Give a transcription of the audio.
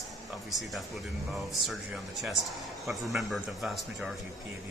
Obviously that would involve surgery on the chest, but remember the vast majority of PAVMs